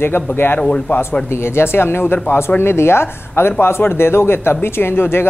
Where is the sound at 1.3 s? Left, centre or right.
Left.